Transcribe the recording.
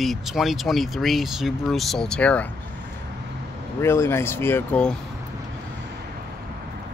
The 2023 Subaru Solterra. Really nice vehicle.